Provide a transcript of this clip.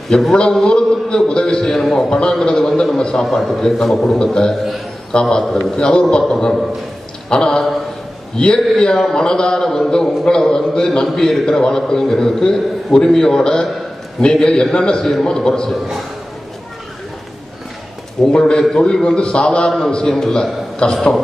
எவ்வளவு தூரத்துக்கு உதவி செய்யணுமோ, பணங்கிறது வந்து நம்ம சாப்பாட்டுக்கு, நம்ம குடும்பத்தை காப்பாற்றுறதுக்கு, அது ஒரு பக்கம் வேணும். ஆனால் இயற்கையாக மனதார வந்து உங்களை வந்து நம்பி இருக்கிற வழக்குங்கிறதுக்கு உரிமையோட நீங்கள் என்னென்ன செய்யணுமோ அதை பூரா செய்யணும். உங்களுடைய தொழில் வந்து சாதாரண விஷயம் இல்லை, கஷ்டம்.